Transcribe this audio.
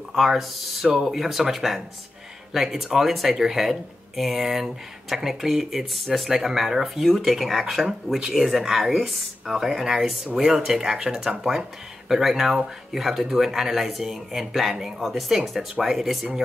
You have so much plans. Like, it's all inside your head, and technically it's just like a matter of you taking action, which is an Aries, okay? An Aries will take action at some point, but right now you have to do an analyzing and planning all these things. That's why it is in